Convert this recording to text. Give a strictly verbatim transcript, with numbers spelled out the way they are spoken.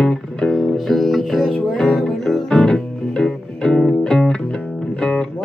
See just where I went wrong.